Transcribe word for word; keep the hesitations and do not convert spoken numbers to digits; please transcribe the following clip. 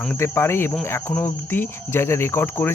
ভাঙতে পারে এবং এখনও অবধি যা যা রেকর্ড করে।